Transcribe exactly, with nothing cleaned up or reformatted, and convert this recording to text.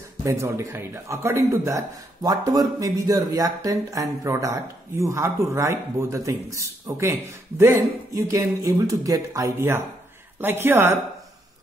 benzaldehyde. According to that, whatever may be the reactant and product, you have to write both the things. Okay, then you can able to get idea. Like here,